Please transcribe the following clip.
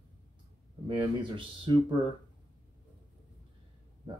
But man, these are super. Now,